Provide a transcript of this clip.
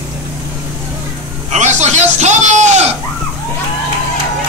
Alright, so here's Thomas!